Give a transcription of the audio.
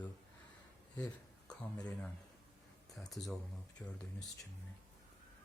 Ev kamera ilə təchiz olunub gördüyünüz kimi.